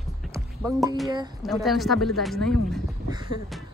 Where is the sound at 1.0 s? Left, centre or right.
Centre.